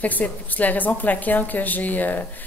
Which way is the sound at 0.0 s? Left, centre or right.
Left.